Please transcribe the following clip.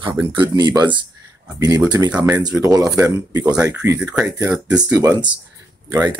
Having good neighbors. I've been able to make amends with all of them because I created quite a disturbance, right?